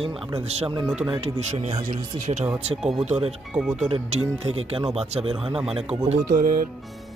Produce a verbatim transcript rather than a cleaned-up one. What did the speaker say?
আপনাদের সামনে নতুন একটি বিষয় নিয়ে হাজির হয়েছি, সেটা হচ্ছে কবুতরের কবুতরের ডিম থেকে কেন বাচ্চা বের হয় না, মানে কবুতরের।